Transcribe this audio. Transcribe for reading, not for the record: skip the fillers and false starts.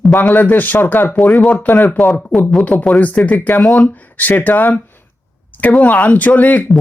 বাংলাদেশ সরকার পরিবর্তনের পর উদ্ভূত পরিস্থিতি কেমন সেটা, এবং আঞ্চলিক।